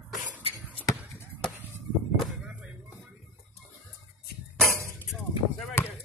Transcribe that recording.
Stay right there.